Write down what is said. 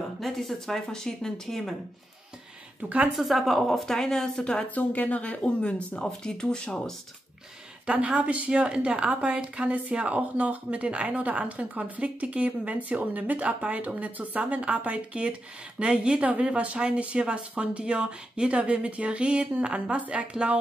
Ne, diese zwei verschiedenen Themen. Du kannst es aber auch auf deine Situation generell ummünzen, auf die du schaust. Dann habe ich hier in der Arbeit, kann es ja auch noch mit den ein oder anderen Konflikte geben, wenn es hier um eine Mitarbeit, um eine Zusammenarbeit geht. Ne, jeder will wahrscheinlich hier was von dir, jeder will mit dir reden, an was er glaubt.